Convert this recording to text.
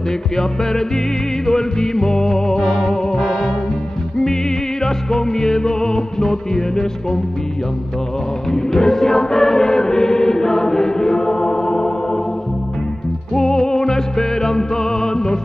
Que ha perdido el timón. Miras con miedo, no tienes confianza. Iglesia peregrina de Dios. Una esperanza nos